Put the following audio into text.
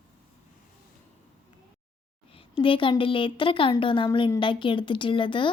ഇതേ കണ്ടില്ലേ, എത്ര കണ്ടോ നമ്മൾ ഉണ്ടാക്കിയെടുത്തിട്ടുള്ളത്.